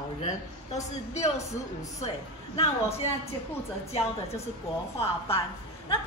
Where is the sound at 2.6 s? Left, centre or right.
Centre.